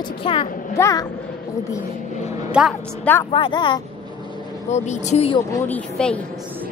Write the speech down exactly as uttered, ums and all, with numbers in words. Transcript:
Cat, that will be, that, that right there will be to your bloody face.